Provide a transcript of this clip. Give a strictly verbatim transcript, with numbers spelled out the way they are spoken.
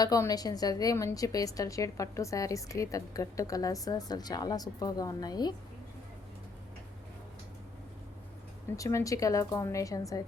Combinations అయితే మంచి pastel shade, పట్టు శారీస్కి తగ్గట్టు కలర్స్ అసలు చాలా సూపర్గా ఉన్నాయి. మంచి మంచి కలర్ కాంబినేషన్స్ అయితే.